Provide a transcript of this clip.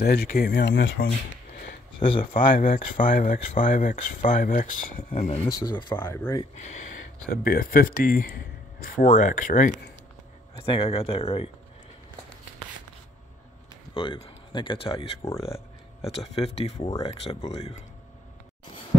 Educate me on this one. This is a 5X, 5X, 5X, 5X, and then this is a 5, right? So that'd be a 54X, right? I think I got that right. I believe. I think that's how you score that. That's a 54X, I believe.